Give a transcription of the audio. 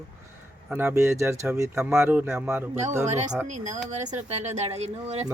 અને આ 2026 તમારું ને અમારું નવું બધાનું. વર્ષની, નવા વર્ષ પહેલો દાડો છે, નવું વર્ષ.